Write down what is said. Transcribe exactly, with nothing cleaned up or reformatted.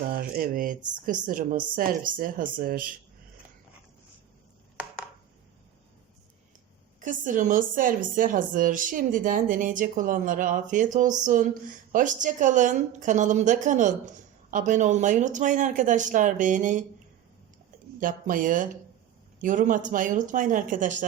Evet, kısırımız servise hazır. Kısırımız servise hazır. Şimdiden deneyecek olanlara afiyet olsun. Hoşça kalın. Kanalımda kalın. Abone olmayı unutmayın arkadaşlar. Beğeni yapmayı, yorum atmayı unutmayın arkadaşlar.